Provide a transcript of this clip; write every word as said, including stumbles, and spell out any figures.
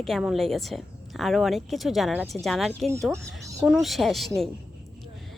কেমন লেগেছে। আরও অনেক কিছু জানার আছে, জানার কিন্তু কোনো শেষ নেই।